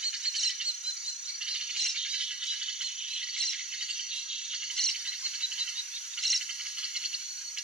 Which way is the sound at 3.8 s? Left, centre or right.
Right.